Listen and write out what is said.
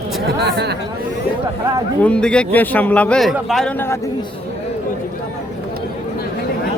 কোন দিকে কে সামলাবে? বাইরে।